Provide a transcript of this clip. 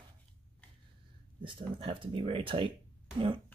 This doesn't have to be very tight. Yep.